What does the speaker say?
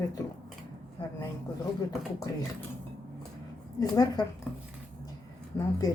Перетру гарненько, зроблю таку крихту. І зверху на.